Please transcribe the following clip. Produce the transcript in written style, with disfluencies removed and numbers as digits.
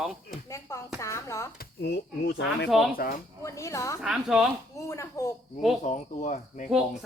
แมงป่องสามเหรอ งูสองแมงป่องสาม งวดนี้เหรอ 32 งูนะหก งูสองตัวแมงป่อง